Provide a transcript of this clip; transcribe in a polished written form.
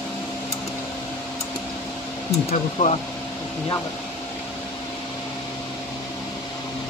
嗯，还不错啊，还挺样的。